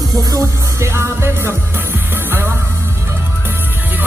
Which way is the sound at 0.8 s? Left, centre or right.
Right.